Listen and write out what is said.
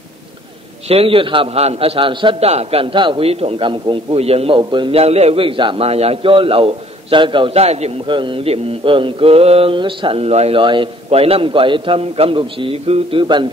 သဵင်ယိုတ်ႈႁၢပ်ႇႁၢၼ် ဢသၢၼ်ႇသတ်ႉတ ၵၼ်ႇထႁုၺ် ထူင်ၵမ်ၵုင်ႇၵူႈယိူင်ႈ မဝ်ႇပိူင်မျၢင်ႇလႄႈ ဝိၵ်ႉၸႃႇမႃႇယႃႇၵျေႃးလဝ်ႇ ၸႂ်ၵဝ်ႇၸၢႆး လိမ်ႇႁိူင်းလိမ်ႇဢိူင်ႇၵိူင်း သၼ်ႇလွႆလွႆ ၵွႆၼမ်ႉၵွႆထမ်း ၵမ်လုပ်ႇသီၶိုဝ်း တိုဝ်းပၼ်